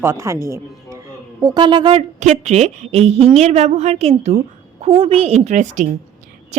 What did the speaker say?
কথা নিয়ে। পোকা লাগার ক্ষেত্রে এই হিঙের ব্যবহার কিন্তু খুবই ইন্টারেস্টিং।